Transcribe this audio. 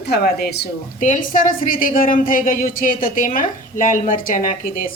થવા દેશું. તેલ સરસ રીતે ગરમ થઈ ગયું છે, તો તેમાં લાલ મરચાં નાખી દેશું.